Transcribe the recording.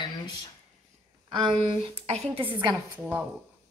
I think this is gonna float.